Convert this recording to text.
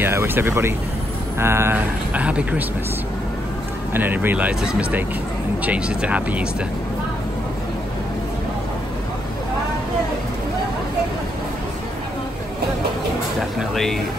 Yeah, I wished everybody a happy Christmas. And then he realised his mistake and changed it to Happy Easter. Definitely.